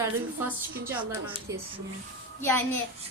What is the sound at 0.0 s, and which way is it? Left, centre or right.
A woman's voice, centre.